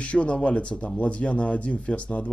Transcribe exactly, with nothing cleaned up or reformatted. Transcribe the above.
Еще навалится там ладья на один, ферзь на два.